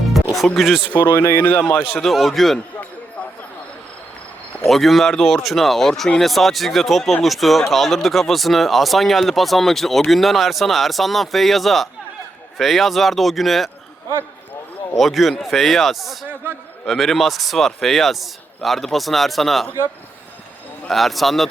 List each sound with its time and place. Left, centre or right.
0.3 s a man's voice: centre
0.9 s speech: left
2.0 s a man's voice: centre
4.6 s a man's voice: centre
14.9 s a man's voice: centre
20.8 s a man's voice: centre